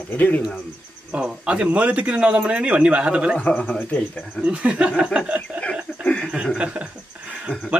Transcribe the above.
रेडियोमा। अझै मैले त किन नजमाउने नि भन्ने भएको तपाईँलाई? त्यही त।